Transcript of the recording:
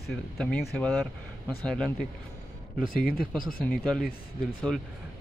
También se va a dar más adelante los siguientes pasos cenitales del Sol.